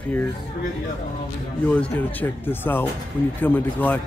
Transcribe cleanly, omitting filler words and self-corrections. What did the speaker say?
Here, you always got to check this out when you come into Galactic.